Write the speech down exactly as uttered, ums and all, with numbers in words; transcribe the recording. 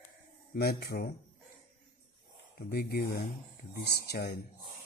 Metro to be given to this child.